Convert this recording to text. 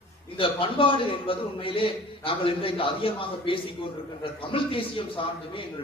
இந்த பண்பாடு என்பது உண்மையிலே நாங்கள் இன்றைக்கு அதிகமாக பேசிக் கொண்டிருக்கின்ற தமிழ் தேசியம் சார்ந்துமே.